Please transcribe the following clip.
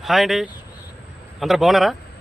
Hi అండి, అందరూ బాగున్నారా?